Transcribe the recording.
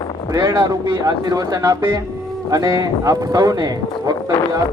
પ્રેરણારૂપી આશીર્વચન આપે અને આપ સૌને વક્તવ્ય આપે.